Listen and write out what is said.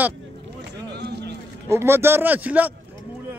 وما دارش لا.